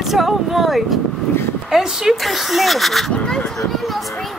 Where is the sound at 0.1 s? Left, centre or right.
Centre.